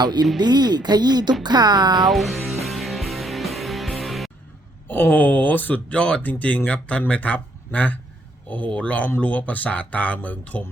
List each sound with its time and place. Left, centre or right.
0.0 s speech: right
2.0 s music: centre
4.9 s speech: left